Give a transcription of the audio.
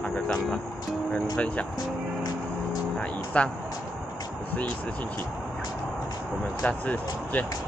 按个赞吧，跟分享。那以上是医师信息，我们下次见。